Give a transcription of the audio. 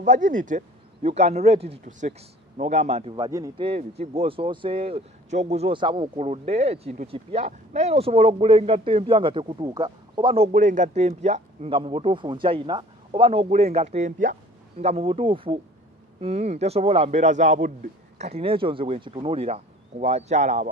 Virginity, you can rate it to sex. N'ogamba nti virginity biki, gwosoose kyoguza osabuukuludde ekintu kipya, naye era osobola okugula engatto empya nga tekutuuka, oba n'ogula engatto empya nga mu butuufu nkyayina, oba n'ogula engatto empya nga mu butuufu tesobola mbeera za budde. Kati n'ekyo nze bwe nkitunulira ku bakyala.